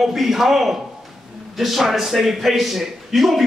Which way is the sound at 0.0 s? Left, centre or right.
Centre.